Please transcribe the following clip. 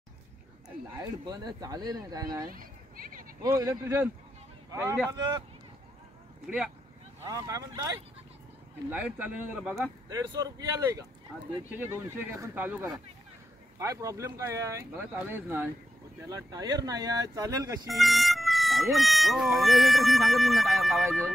Light बंद आहे, चालेल नाही काय नाही. हो इलेक्ट्रिशियन, इकडे या. इकडे या. हा, काय म्हणताय? लाईट चालू नाही, जरा बघा. 150 रुपया लय का? हा, 150 चे 200 घ्या, पण चालू करा. काय प्रॉब्लेम काय आहे? बघा, चालेच नाही. त्याला टायर नाही आहे, चालेल कशी? टायर? हो. इलेक्ट्रिशियन सांगितलं ना टायर लावायचं.